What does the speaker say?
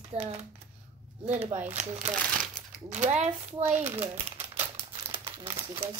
The Little Bites is the red flavor. You guys.